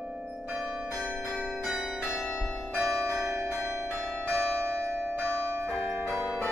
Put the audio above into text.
(no speech)